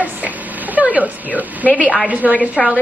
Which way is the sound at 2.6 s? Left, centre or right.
Centre.